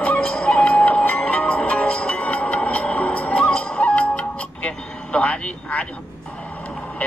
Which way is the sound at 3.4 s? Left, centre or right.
Centre.